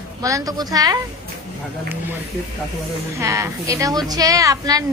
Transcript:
বলেন তো কোথায়? ঢাকা নিউ মার্কেট, কাঁচা। হ্যাঁ, এটা হচ্ছে আপনার।